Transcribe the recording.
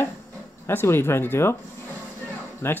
I see what you're trying to do. Next.